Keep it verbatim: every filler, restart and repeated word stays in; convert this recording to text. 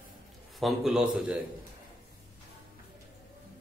Firm को loss हो जाएगा।